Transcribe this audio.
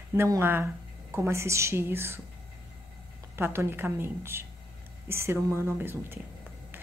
Não há como assistir isso platonicamente e ser humano ao mesmo tempo.